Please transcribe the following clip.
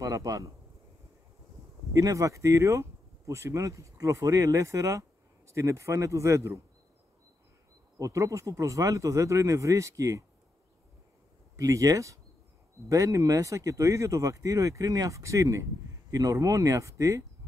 Παραπάνω. Είναι βακτήριο που σημαίνει ότι κυκλοφορεί ελεύθερα στην επιφάνεια του δέντρου. Ο τρόπος που προσβάλλει το δέντρο είναι βρίσκει πληγές, μπαίνει μέσα και το ίδιο το βακτήριο εκκρίνει αυξίνη. Την ορμόνη αυτή.